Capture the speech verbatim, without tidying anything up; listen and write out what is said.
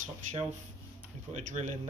Top shelf and put a drill in.